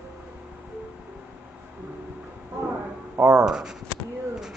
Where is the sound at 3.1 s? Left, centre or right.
Right.